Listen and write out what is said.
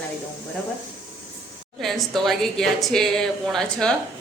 બનાવી દઉં, બરાબર? ફ્રેન્ડ્સ, તો વાગી ગયા છે 5:45.